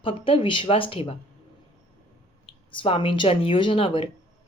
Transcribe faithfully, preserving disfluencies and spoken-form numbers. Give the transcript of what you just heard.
फक्त विश्वास ठेवा स्वामींच्या नियोजनावर.